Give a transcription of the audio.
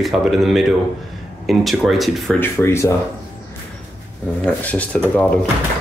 Cupboard in the middle, integrated fridge freezer, and access to the garden.